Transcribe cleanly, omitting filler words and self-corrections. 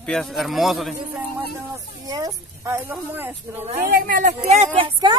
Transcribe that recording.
Pies hermosos. Dicen, muestren los pies, ahí los muestro. Síguenme los pies.